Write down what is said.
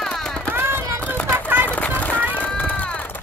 हाँ, मम्मी, उत्तर साइड, उत्तर साइड।